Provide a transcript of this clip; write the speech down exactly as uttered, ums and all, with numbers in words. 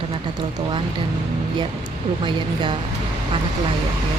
Ada trotoar dan ya lumayan nggak panas lah ya.